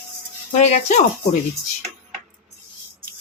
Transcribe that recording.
হয়ে গেছে, অফ করে দিচ্ছি।